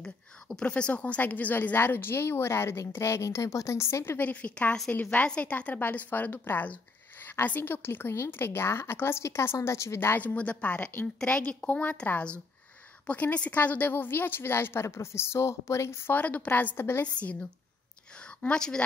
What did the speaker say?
O professor consegue visualizar o dia e o horário da entrega, então é importante sempre verificar se ele vai aceitar trabalhos fora do prazo. Assim que eu clico em entregar, a classificação da atividade muda para entregue com atraso, porque nesse caso eu devolvi a atividade para o professor, porém fora do prazo estabelecido. Uma atividade